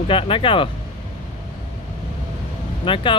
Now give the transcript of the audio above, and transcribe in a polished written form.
Muka nakal. Nakal.